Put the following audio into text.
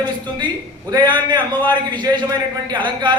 ఇస్తుంది. ఉదయాన్నే అమ్మవారికి విశేషమైనటువంటి అలంకారం.